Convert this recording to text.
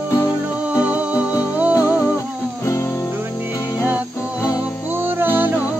दुनियाँको पुरानो।